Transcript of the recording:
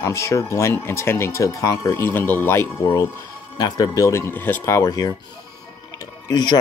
I'm sure Glenn intending to conquer even the light world after building his power here. He's trying.